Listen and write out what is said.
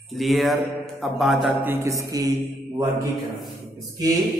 Clear? अब बात आती है किसकी? वर्गीकरण की। किसकी?